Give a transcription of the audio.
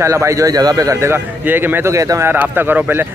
भाई जो है जगह पे कर देगा। ये है कि मैं तो कहता हूँ यार राब्ता करो पहले।